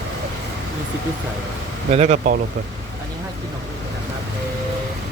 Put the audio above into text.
มีสิทธิ์ใส่ เดี๋ยวแล้วกระเป๋าลงไป อันนี้ให้กินของคุณนะครับ